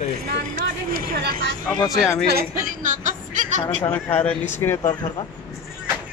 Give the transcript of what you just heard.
अब चाहिँ हामी खानासाना खाएर निस्किने तर्खरमा।